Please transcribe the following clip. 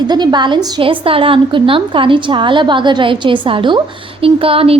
ఇద్దరిని బ్యాలెన్స్ చేస్తాడా అనుకున్నాం, కానీ చాలా బాగా డ్రైవ్ చేశాడు. ఇంకా నేను.